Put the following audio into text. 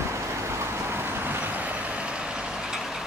(no speech)